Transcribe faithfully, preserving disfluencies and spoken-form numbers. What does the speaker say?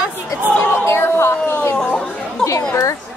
It's still air hockey, you goober.